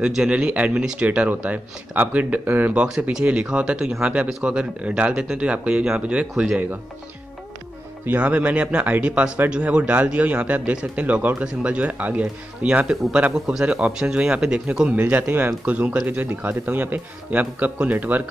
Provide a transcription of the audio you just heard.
Generally administrator होता है। आपके बॉक्स के पीछे ये लिखा होता है, तो यहाँ पे आप इसको अगर डाल देते हैं तो आपका ये यहाँ पे जो है खुल जाएगा। तो यहाँ पे मैंने अपना आईडी पासवर्ड जो है वो डाल दिया और यहाँ पे आप देख सकते हैं लॉगआउट का सिंबल जो है आ गया है। तो यहाँ पे ऊपर आपको खूब सारे ऑप्शन जो है यहाँ पे देखने को मिल जाते हैं। मैं आपको जूम करके जो है दिखा देता हूँ। यहाँ पे आपको नेटवर्क